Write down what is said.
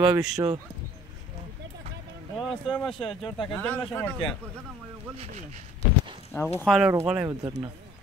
وشو. ستړی مه شې، جوړ تکه جنګ نه شم ورکیا. هغه خاله روغلی و درنه.